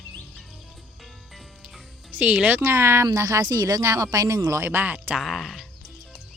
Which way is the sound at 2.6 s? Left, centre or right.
Right.